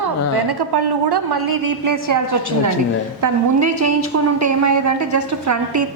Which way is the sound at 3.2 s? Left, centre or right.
Right.